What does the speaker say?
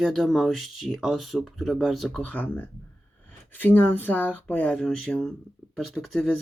Wiadomości osób, które bardzo kochamy. W finansach pojawią się perspektywy.